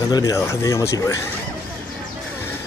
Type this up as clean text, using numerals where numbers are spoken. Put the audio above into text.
El mirador de Siloé.